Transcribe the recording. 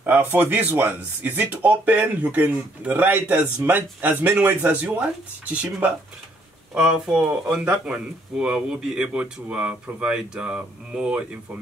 For these ones, is it open? You can write as many words as you want, Chishimba? For on that one, we'll be able to provide more